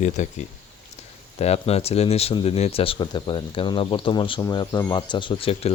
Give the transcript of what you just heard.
দিয়ে থাকি। তাই আপনারা চাইলে নিঃসন্দেহে নিয়ে চাষ করতে পারেন, কেননা বর্তমান সময়ে আপনার মাছ চাষ হচ্ছে একটি।